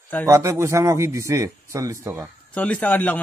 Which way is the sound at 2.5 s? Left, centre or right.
Centre.